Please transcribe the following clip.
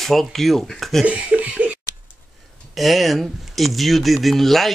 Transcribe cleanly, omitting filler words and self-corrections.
Fuck you. And if you didn't like